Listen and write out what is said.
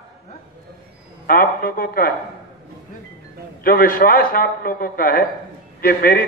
आप लोगों का है, जो विश्वास आप लोगों का है, ये मेरी।